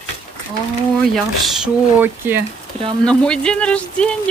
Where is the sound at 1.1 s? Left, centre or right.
Centre.